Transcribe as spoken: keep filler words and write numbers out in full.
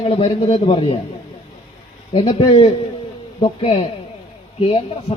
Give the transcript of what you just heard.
വരുന്നത് എന്ന് പറയുക. എന്നിട്ട് ഇതൊക്കെ കേന്ദ്ര.